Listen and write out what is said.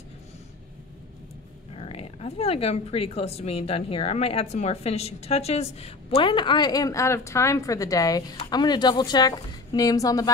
All right, I feel like I'm pretty close to being done here. I might add some more finishing touches. When I am out of time for the day, I'm going to double check names on the back.